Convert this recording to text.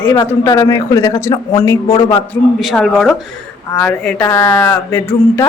এই বাথরুমটার আমি খুলে দেখাচ্ছি না, অনেক বড় বাথরুম, বিশাল বড়। আর এটা বেডরুমটা।